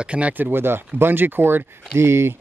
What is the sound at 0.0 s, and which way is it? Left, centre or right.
Speech, centre.